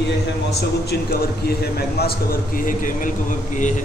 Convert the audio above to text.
किए हैं, monster cover किए हैं, मैगमास कवर किए हैं, केएमएल कवर किए हैं।